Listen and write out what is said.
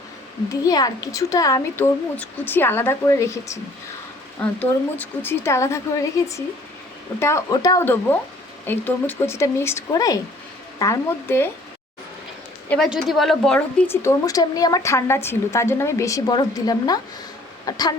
দিয়ে আর কিছুটা আমি তরমুজ কুচি আলাদা করে রেখেছি, তরমুজ কুচিটা আলাদা করে রেখেছি, ওটাও দেবো। এই তরমুজ কুচিটা মিক্সড করে তার মধ্যে। এবার যদি বলো বরফ দিয়েছি, তরমুজটা এমনি আমার ঠান্ডা ছিল, তার জন্য আমি বেশি বরফ দিলাম না। আর ঠান্ডা।